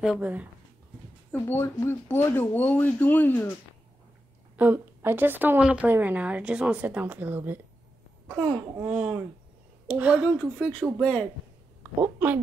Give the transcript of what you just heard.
Little brother. Hey, boy, big brother, what are we doing here? I just don't want to play right now. I just want to sit down for a little bit. Come on. Well, why don't you fix your bed? Oh, my.